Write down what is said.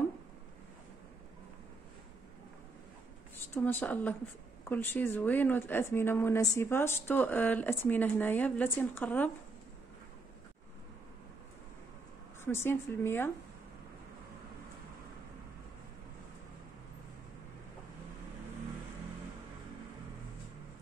شفتوا ما شاء الله كلشي زوين والاثمنه مناسبة. شفتوا الاثمنه هنايا، بلاتي نقرب 50%.